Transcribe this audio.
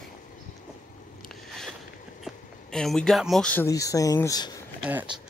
And we got most of these things at